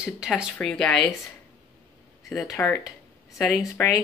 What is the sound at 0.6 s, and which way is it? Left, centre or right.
Speech, centre.